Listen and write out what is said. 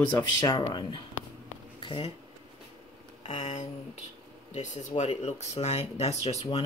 Of Sharon. Okay, and this is what it looks like. That's just one.